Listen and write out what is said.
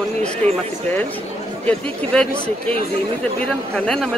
Γονείς και οι μαθητές, γιατί η κυβέρνηση και οι δήμοι δεν πήραν κανένα μέτρο.